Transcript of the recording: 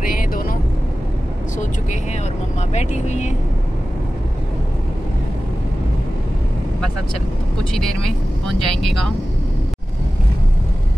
रहे हैं, दोनों सो चुके हैं और मम्मा बैठी हुई हैं। बस अब चल तो कुछ ही देर में पहुंच जाएंगे गांव।